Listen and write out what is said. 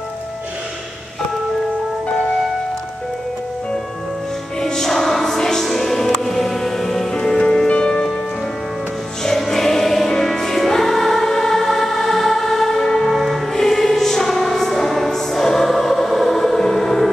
Une chance que je t'ai jeté, tu vois. Une chance.